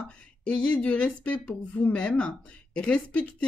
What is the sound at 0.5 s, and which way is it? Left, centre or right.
Speech, left.